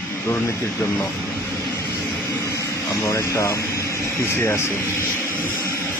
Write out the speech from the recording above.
দুর্নীতির জন্য আমরা অনেকটা পিছিয়ে আছি।